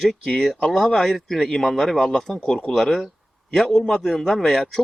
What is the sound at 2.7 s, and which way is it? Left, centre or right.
Speech, centre.